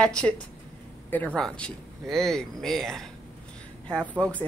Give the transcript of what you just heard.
Hatchet and a raunchy. Amen. Have folks.